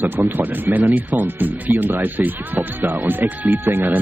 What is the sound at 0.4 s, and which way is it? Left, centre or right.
Speech, right.